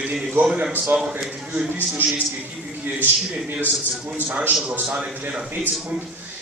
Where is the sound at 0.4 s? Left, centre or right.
Right.